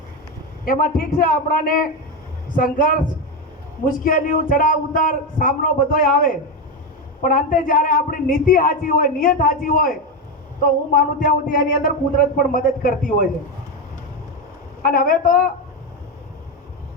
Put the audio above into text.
એમાં ઠીક છે, આપણાને સંઘર્ષ, મુશ્કેલીઓ, ચડાવ ઉતાર, સામનો બધોય આવે, પણ અંતે જ્યારે આપણી નીતિ સાચી હોય, નિયત સાચી હોય, તો હું માનું ત્યાં સુધી એની અંદર કુદરત પણ મદદ કરતી હોય છે. અને હવે તો